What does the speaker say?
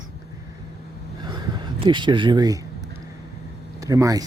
А ти ще живий. Тримайся.